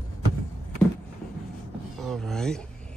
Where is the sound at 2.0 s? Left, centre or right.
Centre.